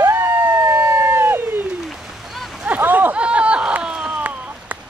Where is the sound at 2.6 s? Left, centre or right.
Right.